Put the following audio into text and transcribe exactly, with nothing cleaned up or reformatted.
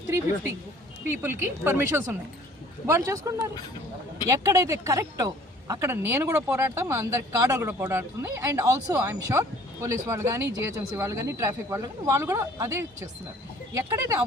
Three fifty పీపుల్కి permissions ఉన్నాయి, వాళ్ళు చేసుకున్నారు. ఎక్కడైతే కరెక్టో అక్కడ నేను కూడా పోరాడతా, మా అందరి కాడర్ కూడా పోరాడుతుంది. And also I'm sure police వాళ్ళు కానీ, జిహెచ్ఎంసీ వాళ్ళు కానీ, ట్రాఫిక్ వాళ్ళు కానీ, వాళ్ళు కూడా అదే చేస్తున్నారు. ఎక్కడైతే.